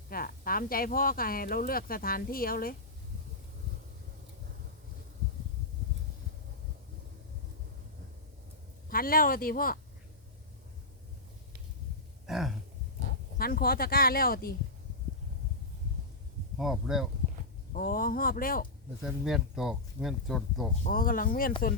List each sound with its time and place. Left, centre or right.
0.1 s speech: left
8.9 s speech: left
12.2 s a sound: centre
13.4 s speech: left
16.6 s speech: centre
17.7 s speech: left
19.0 s speech: centre
20.8 s speech: left